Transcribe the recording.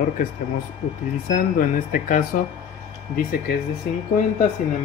Que estemos utilizando. En este caso dice que es de 50, sin